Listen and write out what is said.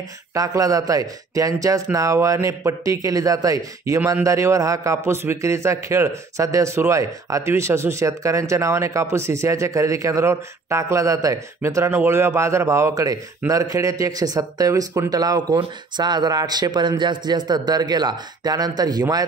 टाकला जात आहे, त्यांच्याच नावाने पट्टी केली जात आहे. इमानदारीवर हा कापूस विक्रीचा खेळ सध्या सुरू आहे. अतिविश्वासू शेतकऱ्यांच्या नावाने कापूस CCIच्या खरेदी केंद्रावर टाकला जात आहे. मित्रांनो, वळूया बाजार भावाकडे. नरखेड येथे 127 क्विंटल आवक होऊन 6800पर्यंत जास्तीत जास्त दर गेला. त्यानंतर हिमायत.